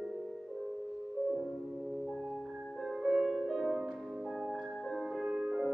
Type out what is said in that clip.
(no speech)